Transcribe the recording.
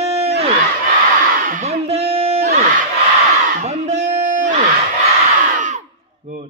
Vande Vande. Good.